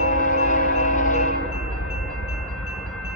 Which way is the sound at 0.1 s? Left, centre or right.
Left.